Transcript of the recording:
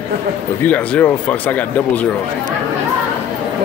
If you got zero fucks, I got double zero.